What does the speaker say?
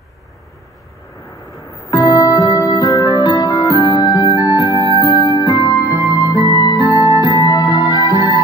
(no speech)